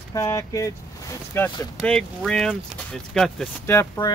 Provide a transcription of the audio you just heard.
Package. It's got the big rims. It's got the step rail.